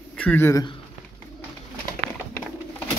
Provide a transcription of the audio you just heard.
Tüyleri.